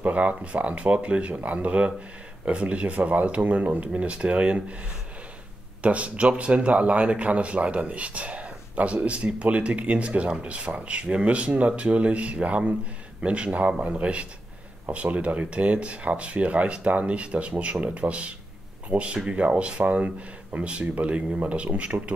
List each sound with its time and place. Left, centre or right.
0.0 s speech: right
5.8 s speech: right
21.9 s a man's voice: right